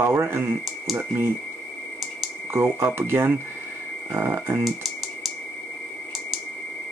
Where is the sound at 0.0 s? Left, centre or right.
Right.